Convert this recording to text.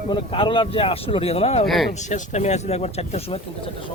মানে কারোলার যে আসছিল, ঠিক আছে না, শেষ টাইমে আসছিল একবার 4টার সময়, 3টা 4টার সময়।